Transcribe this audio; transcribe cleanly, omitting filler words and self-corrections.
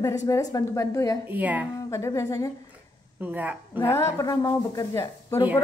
Beres-beres, bantu-bantu ya? Iya. Padahal biasanya Enggak. Nggak pernah mau bekerja. Boro-boro.